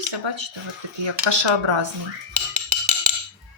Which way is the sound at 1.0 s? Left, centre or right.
Right.